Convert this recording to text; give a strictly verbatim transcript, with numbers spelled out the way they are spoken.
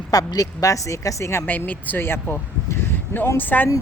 Public bus eh, kasi nga may Mitsui ako. Noong Sunday,